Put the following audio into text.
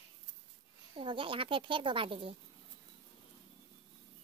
ये हो गया। यहाँ पे फिर दो बार दीजिए।